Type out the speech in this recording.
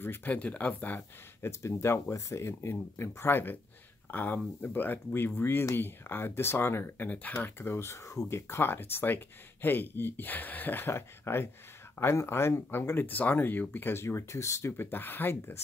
Repented of that. It's been dealt with in private. But we really dishonor and attack those who get caught. It's like, hey, I'm going to dishonor you because you were too stupid to hide this.